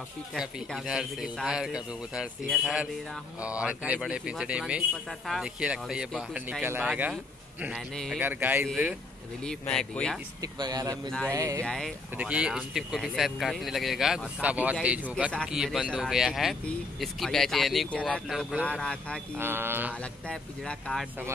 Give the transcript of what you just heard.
कभी इधर से उधर, कभी उधर से इधर, और इतने बड़े पिंजड़े में देखिए लगता है ये बाहर निकल आएगा। मैंने अगर गाइस मैं कोई स्टिक वगैरह मिल जाए तो देखिए स्टिक को भी शायद काटने लगेगा, गुस्सा बहुत तेज होगा क्योंकि ये बंद हो गया है। इसकी बेचैनी को आप लोग रहा था कि लगता है पिंजरा काट।